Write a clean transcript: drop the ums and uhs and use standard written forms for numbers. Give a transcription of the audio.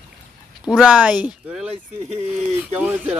পুরাই। ধরে লাইছি, কেমন হয়েছে?